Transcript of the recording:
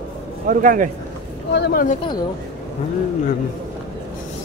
अरू कहाँ गए? अझ मान्छे कहाँ गयो?